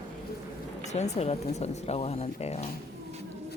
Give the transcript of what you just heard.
전설 같은 선수라고 하는데요.